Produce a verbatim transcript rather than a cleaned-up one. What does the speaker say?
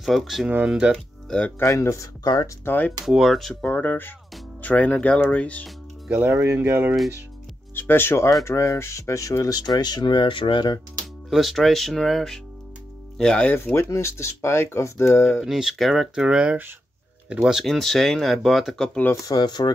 Focusing on that uh, kind of card type. Full art supporters, trainer galleries, Galarian galleries, special art rares, special illustration rares rather, illustration rares. Yeah, I have witnessed the spike of the Japanese character rares. It was insane. I bought a couple of, uh, for